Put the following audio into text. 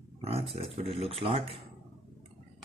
Right, so that's what it looks like.